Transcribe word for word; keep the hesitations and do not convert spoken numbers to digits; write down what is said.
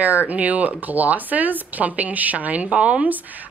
Their new glosses, Plumping Shine Balms.